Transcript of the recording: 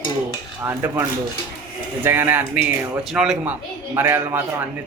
ఆ అంటిపండు నిజంగానే అన్నీ వచ్చిన వాళ్ళకి మర్యాదలు మాత్రం అన్నీ.